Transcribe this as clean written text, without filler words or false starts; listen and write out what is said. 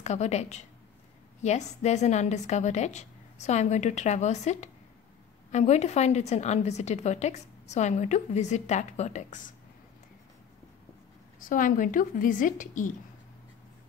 Undiscovered edge. Yes, there's an undiscovered edge, so I'm going to traverse it. I'm going to find it's an unvisited vertex, so I'm going to visit that vertex. So I'm going to visit E.